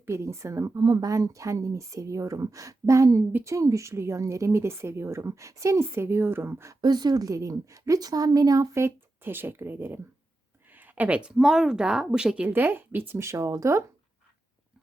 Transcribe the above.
Bir insanım ama ben kendimi seviyorum. Ben bütün güçlü yönlerimi de seviyorum. Seni seviyorum. Özür dilerim. Lütfen beni affet. Teşekkür ederim. Evet, mor da bu şekilde bitmiş oldu.